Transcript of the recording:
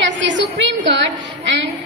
As the Supreme God and